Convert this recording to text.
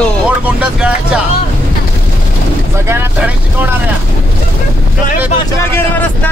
गोड गोंडस गळ्याच्या, सगळ्यांना धडे शिकवणाऱ्या. पाचव्या गेअरवर.